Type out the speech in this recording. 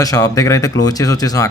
Shop దగ్గర అయితే close చేసి వచ్చేసాం.